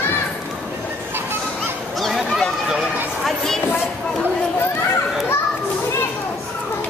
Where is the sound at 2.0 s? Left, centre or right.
Centre.